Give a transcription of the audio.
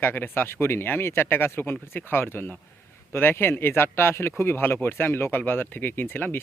আকারে চাষ করিনি, আমি এই চারটা গাছ রোপণ করেছি খাওয়ার জন্য। তো দেখেন এই জাতটা আসলে খুবই ভালো পড়ছে। আমি লোকাল বাজার থেকে কিনছিলাম 20।